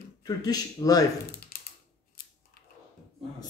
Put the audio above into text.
Turkish Life.